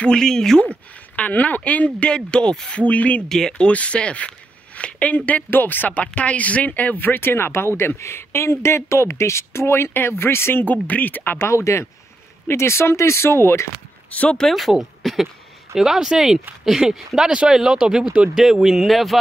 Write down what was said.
Fooling you, and now ended up fooling their own self, ended up sabotaging everything about them, ended up destroying every single bit about them. It is something so what? So painful. You know what I'm saying? That is why a lot of people today will never